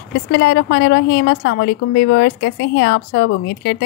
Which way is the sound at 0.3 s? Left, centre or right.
Left.